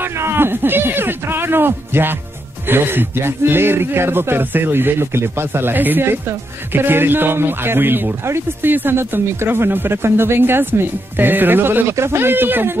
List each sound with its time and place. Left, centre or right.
0.2 s speech: right